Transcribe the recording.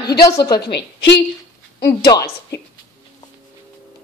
He does look like me. He does.